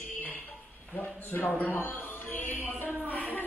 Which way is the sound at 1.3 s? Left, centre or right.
Left.